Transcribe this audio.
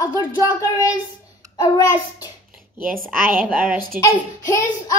Our Joker is arrest. Yes, I have arrested him. His.